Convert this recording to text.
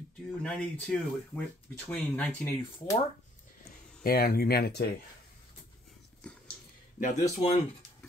982 went between 1984 and Humanité. Now this one,